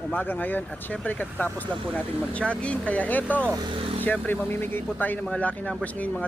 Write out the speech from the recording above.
Umaga ngayon at syempre katatapos lang po natin mag-jogging. Kaya eto, syempre mamimigay po tayo ng mga lucky numbers ngayon, mga.